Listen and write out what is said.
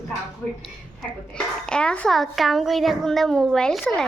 কাম কৰি থাকোঁতে। এয়া চাওক, কাম কৰি থাকোঁতে মোবাইল চলাই।